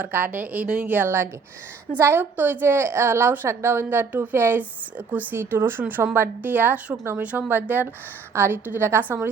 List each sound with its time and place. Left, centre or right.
0.0 s a woman's voice: right
7.2 s a woman's voice: right